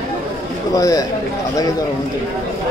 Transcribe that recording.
Etu bade adha kg.